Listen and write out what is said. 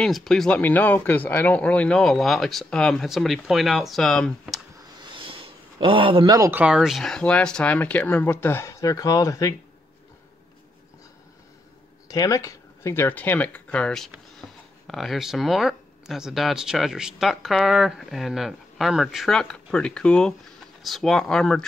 Please let me know, because I don't really know a lot. Like, had somebody point out some, oh, the metal cars last time. I can't remember what they're called. I think Tamiq? I think they're Tamiq cars. Here's some more. That's a Dodge Charger stock car and an armored truck. Pretty cool. SWAT armored